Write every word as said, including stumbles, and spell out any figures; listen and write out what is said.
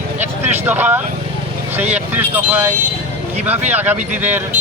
একত্রিশ দফা, সেই একত্রিশ দফায় কীভাবে আগামী দিনের।